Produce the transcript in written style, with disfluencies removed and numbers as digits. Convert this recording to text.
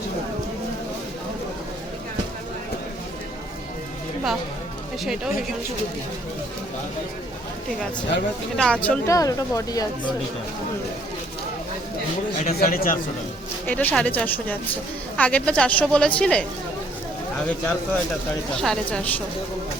বাহ, সেটাও ভীষণ সুন্দর। ঠিক আছে, এটা আঁচলটা আর ওটা বডি আছে। এটা 450 টাকা। এটা 450 যাচ্ছে। আগেরটা 400 বলেছিলে? আগে 400, এটা 450। 450।